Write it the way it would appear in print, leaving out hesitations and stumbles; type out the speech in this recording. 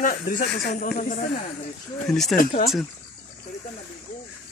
Diri sa 1,000 na. Understand?